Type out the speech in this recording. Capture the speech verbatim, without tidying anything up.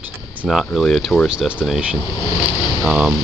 It's not really a tourist destination. Um,